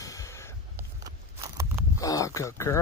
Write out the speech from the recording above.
Oh, good girl.